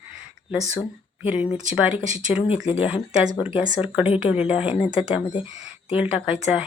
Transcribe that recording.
लसूण, हिरवी मिरची बारीक अशी चिरून घेतलेली आहे. त्याचबरोबर गॅसवर कढई ठेवलेली आहे. नंतर त्यामध्ये तेल टाकायचं आहे.